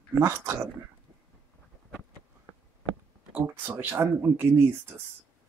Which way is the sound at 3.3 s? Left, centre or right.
Right.